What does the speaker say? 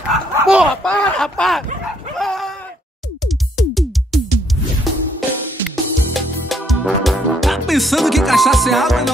Porra, para, rapaz! Tá pensando que cachaça é água?